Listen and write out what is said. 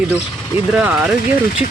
ಇದರ ಆರೋಗ್ಯ ರುಚಿ.